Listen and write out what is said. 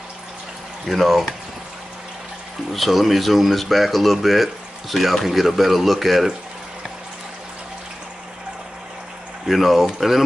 You know, so let me zoom this back a little bit so y'all can get a better look at it. You know, and then